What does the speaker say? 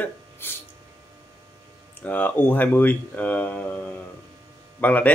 U20 Bangladesh.